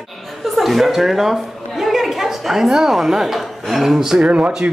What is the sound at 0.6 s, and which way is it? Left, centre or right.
A woman's voice, centre.